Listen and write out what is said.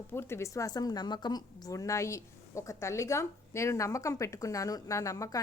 పూర్తి విశ్వాసం, నమ్మకం ఉన్నాయి. ఒక తల్లిగా నేను నమ్మకం పెట్టుకున్నాను. నా నమ్మకాన్ని.